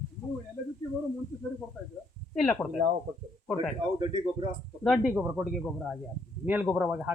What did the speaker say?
ನೀವು ಎಲೆ ಬರೋ ಮುಂಚೆ ಸರಿ ಕೊಡ್ತಾ ಇದ್ರ? ಇಲ್ಲ, ಕೊಡ್ತಾ ಇಲ್ಲ. ಕೊಡ್ತಾ ಇಲ್ಲ. ಅವು ದಡ್ಡಿ ಗೊಬ್ಬರ. ದಡ್ಡಿ ಗೊಬ್ಬರ, ಕೊಟ್ಟಿಗೆ ಗೊಬ್ಬರ ಹಾಗೆ ಹಾಕ್ತೀವಿ, ಮೇಲ್ ಗೊಬ್ಬರವಾಗಿ.